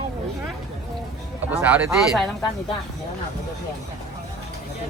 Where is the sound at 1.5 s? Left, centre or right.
Centre.